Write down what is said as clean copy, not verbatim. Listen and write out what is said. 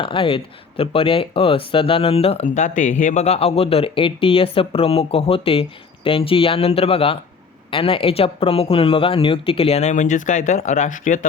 आहेत? तर पर्याय अ सदानंद दाते. हे बघा अगोदर ATS प्रमुख होते. त्यांची यानंतर बघा NIAच्या प्रमुख म्हणून बघा नियुक्ती केली. NIA म्हणजेच काय तर राष्ट्रीय.